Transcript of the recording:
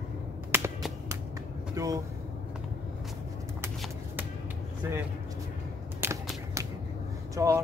2، 3، 4.